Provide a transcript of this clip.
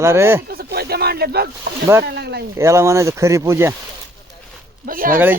रे. कसं कोयते मांडलेत बघ. बघ. करायला लागलाय. याला म्हणायचं खरी पूजा. बघ या. सगळे.